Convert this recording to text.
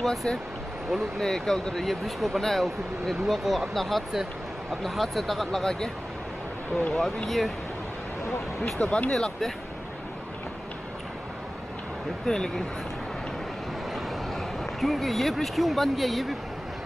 लोहा से वो लोग ने क्या बोलते हैं, ये ब्रिज को बनाया और खुद ने लोहा को अपना हाथ से ताकत लगा के। तो अभी ये ब्रिज तो बनने लगते हैं, देखते हैं। लेकिन क्योंकि ये ब्रिज क्यों बन गया ये भी।